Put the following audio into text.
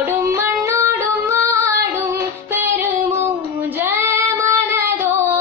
மண்ணோடும் வாடும் பெருமூஞ்ச மனதோ.